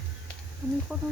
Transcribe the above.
อันนี้โคตร